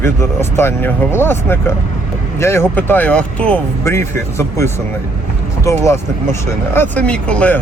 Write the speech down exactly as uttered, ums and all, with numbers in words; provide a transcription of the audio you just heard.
Від останнього власника. Я його питаю, а хто в бріфі записаний? Хто власник машини? А це мій колега.